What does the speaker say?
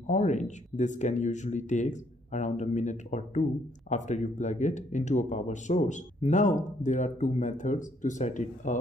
orange. This can usually take around a minute or two after you plug it into a power source. Now there are two methods to set it up.